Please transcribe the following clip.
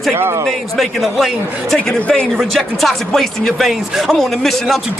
Taking the names, making a lane, taking in vain, you're injecting toxic waste in your veins. I'm on a mission, I'm too.